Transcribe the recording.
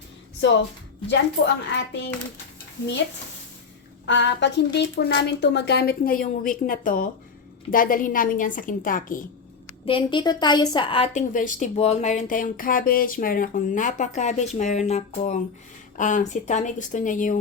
So, dyan po ang ating meat. Pag hindi po namin ito magamit ngayong week na to, dadalhin namin yan sa Kentucky. Then, dito tayo sa ating vegetable. Mayroon tayong cabbage, mayroon akong napa cabbage, mayroon akong, si Tommy gusto niya yung